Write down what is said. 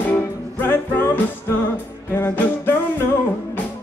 right from the start, and I just don't know.